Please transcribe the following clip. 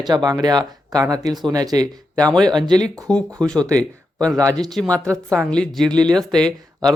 बांगड्या, कानातील सोन्याचे. त्यामुळे अंजली खूप खुश होते. पण राजेशची मात्र चांगली जिरलेली असते.